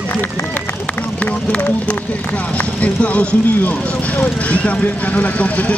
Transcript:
Campeón del mundo, Texas, Estados Unidos. Y también ganó la competencia.